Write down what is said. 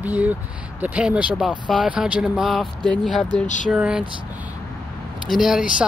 The payments are about $500 a month. Then you have the insurance. And then I decided